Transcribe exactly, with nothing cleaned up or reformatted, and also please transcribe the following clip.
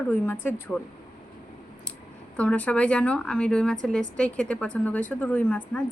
রুই মাছের ঝোল। তোমরা সবাই জানো আমি রুই মাছের লেজটাই খেতে পছন্দ করি, শুধু রুই মাছ না।